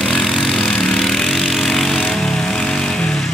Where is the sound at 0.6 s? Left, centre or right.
Centre.